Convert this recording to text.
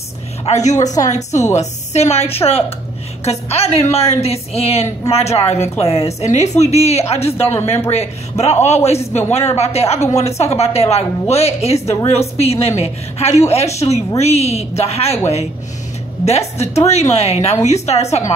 Are you referring to a semi-truck? Because I didn't learn this in my driving class. And if we did, I just don't remember it. But I always just been wondering about that. I've been wanting to talk about that. Like, what is the real speed limit? How do you actually read the highway? That's the 3 lane. Now, when you start talking about